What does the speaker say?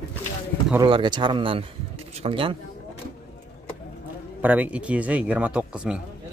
Rullarga charmdan tikib chiqilgan. Пробег 229 ming.